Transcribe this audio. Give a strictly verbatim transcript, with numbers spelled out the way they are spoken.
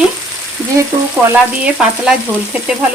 যেহেতু কলা দিয়ে পাতলা ঝোল খেতে ভালো।